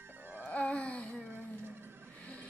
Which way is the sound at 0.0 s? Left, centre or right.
Right.